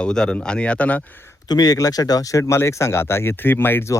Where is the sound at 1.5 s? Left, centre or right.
Left.